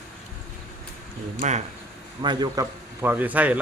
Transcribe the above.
นี่มาอยู่กับพ่อวิไส